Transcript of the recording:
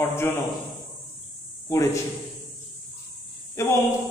অর্জনও করেছে। এবং